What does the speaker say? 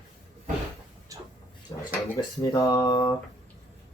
자, 잘 먹겠습니다.